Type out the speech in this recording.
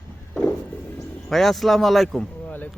ভাই আসসালামু আলাইকুম।